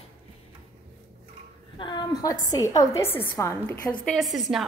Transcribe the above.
Let's see. Oh, this is fun because this is not